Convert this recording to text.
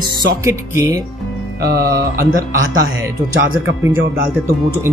Socket के अंदर आता है। जो चार्जर का पिन जब आप डालते हैं तो वो जो